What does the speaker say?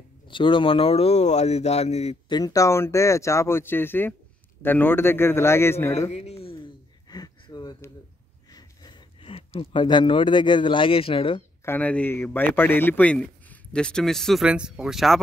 చూడు మనోడు అది దాన్ని తింటా ఉంటే చేప వచ్చేసి దాని నోటి దగ్గర లాగేసినాడు. దాని నోటి దగ్గర లాగేసినాడు, కానీ అది భయపడి వెళ్ళిపోయింది. Just miss friends, ఒక చేప.